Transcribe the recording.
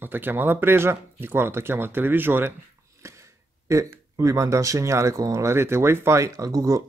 Lo attacchiamo alla presa, di qua lo attacchiamo al televisore e lui manda un segnale con la rete wifi al Google.